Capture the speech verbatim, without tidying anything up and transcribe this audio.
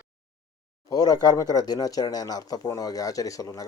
ಪೌರ ಕಾರ್ಮಿಕರ ದಿನಾಚರಣೆಯನ್ನು ಅರ್ಥಪೂರ್ಣವಾಗಿ ಆಚರಿಸಲು.